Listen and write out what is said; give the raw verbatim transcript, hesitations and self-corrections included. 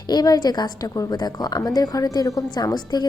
এবার যে কাজটা করবো, দেখো আমাদের ঘরে তো এরকম চামচ থেকে।